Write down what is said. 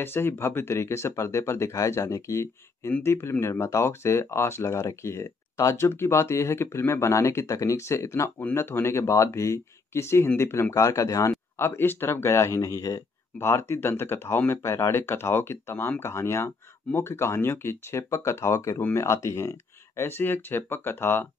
ऐसे ही भव्य तरीके से पर्दे पर दिखाए जाने की हिंदी फिल्म निर्माताओं से आस लगा रखी है। ताज्जुब की बात यह है कि फिल्में बनाने की तकनीक से इतना उन्नत होने के बाद भी किसी हिंदी फिल्मकार का ध्यान अब इस तरफ गया ही नहीं है। भारतीय दंतकथाओं में पौराणिक कथाओं की तमाम कहानियाँ मुख्य कहानियों की क्षेपक कथाओं के रूप में आती हैं। ऐसी एक क्षेपक कथा।